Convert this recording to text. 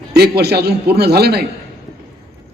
एक वर्ष अजून पूर्ण झालं नाही.